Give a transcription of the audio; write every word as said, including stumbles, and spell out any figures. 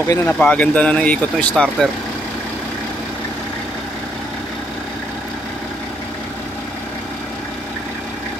Okay na, napakaganda na ng ikot ng starter.